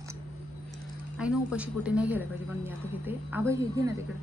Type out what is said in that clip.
I know, उपाशी पोटी नाही घ्यायला पाहिजे, पण मी आता घेते. आबा, हे घे ना तिकडे.